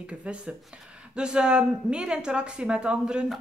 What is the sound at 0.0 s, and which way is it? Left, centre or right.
Speech, right.